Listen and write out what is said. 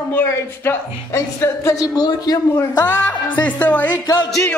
Amor, a gente tá de boa aqui, amor. Ah, vocês estão aí, Claudinho?